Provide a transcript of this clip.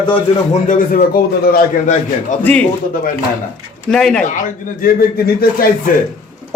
দেওয়ার জন্য ফোন দিয়ে গেছে, ভাই কবুতরটা রাখেন রাখেন, অথচ কবুতরটা ভাই নেয় না। নাই নাই। আরেকজনে যে ব্যক্তি নিতে চাইছে।